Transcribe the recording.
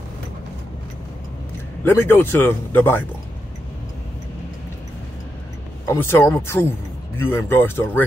Let me go to the Bible. I'm gonna prove you in regards to